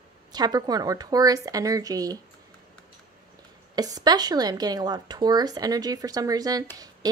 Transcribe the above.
Capricorn or Taurus energy. Especially, I'm getting a lot of Taurus energy for some reason.